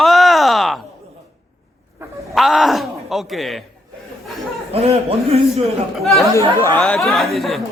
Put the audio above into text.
아! 아! 오케이. 아니, 먼저 힘줘요, 자꾸. 먼저 힘줘? 아, 그럼 안 되지.